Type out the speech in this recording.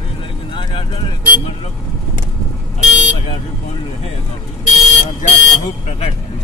लेके ना जाता, मतलब 80-85 पौंड रहे। हाँ, जा। बहुत प्रकट।